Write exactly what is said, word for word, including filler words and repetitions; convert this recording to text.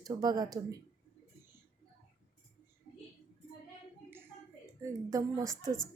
तो बघा तुम्ही, एकदम मस्तच.